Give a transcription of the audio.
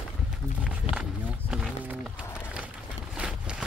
Ntshe tsis nyob xwb.